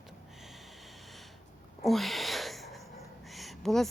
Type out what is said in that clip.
Ой, була.